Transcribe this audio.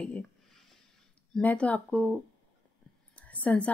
मैं तो आपको संसार।